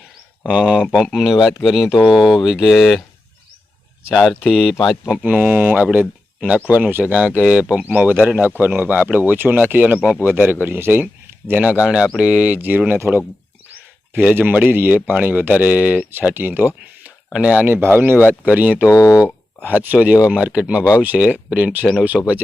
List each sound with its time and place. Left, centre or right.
0.4 s speech: centre
4.1 s speech: centre
5.2 s speech: right
10.7 s speech: right
11.5 s speech: right
12.1 s speech: right
14.2 s speech: right
16.3 s speech: right
17.3 s speech: right
17.7 s speech: right
18.2 s speech: right
18.9 s speech: left
19.8 s speech: right
22.1 s speech: centre